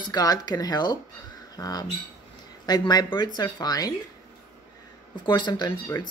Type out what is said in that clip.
God can help. Like my birds are fine. Of course, sometimes birds